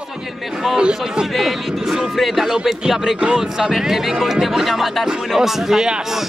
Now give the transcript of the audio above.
Soy el mejor, soy Fidel y tú sufres de alopecia precoz. Sabes que vengo y te voy a matar, sueno ¡Hostias!